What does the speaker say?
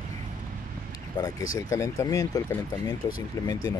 ¿Para qué es el calentamiento? El calentamiento simplemente nos